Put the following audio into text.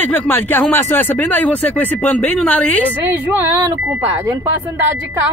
Minha comadre, que arrumação é essa bem daí, você com esse pano bem no nariz? Eu venho enjoando, compadre. Eu não posso andar de carro.